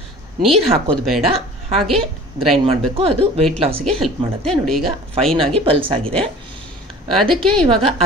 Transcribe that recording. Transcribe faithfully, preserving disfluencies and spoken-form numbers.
ನೀರು ಹಾಕೋದು ಬೇಡ, ಹಾಗೆ ಗ್ರೈಂಡ್ ಮಾಡಬೇಕು. ಅದು ವೆಯ್ಟ್ ಲಾಸಿಗೆ ಹೆಲ್ಪ್ ಮಾಡುತ್ತೆ. ನೋಡಿ, ಈಗ ಫೈನಾಗಿ ಪಲ್ಸ್ ಆಗಿದೆ. ಅದಕ್ಕೆ ಇವಾಗ.